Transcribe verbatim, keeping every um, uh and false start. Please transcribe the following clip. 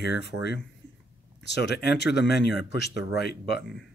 Here for you. So to enter the menu, I push the right button.